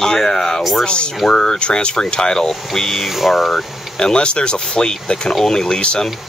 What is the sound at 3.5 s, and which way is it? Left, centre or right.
Speech, left.